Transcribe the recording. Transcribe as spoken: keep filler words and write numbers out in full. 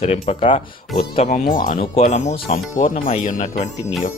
అనుసరింపక ఉత్తమము, అనుకూలము, సంపూర్ణమై ఉన్నటువంటి నీ యొక్క.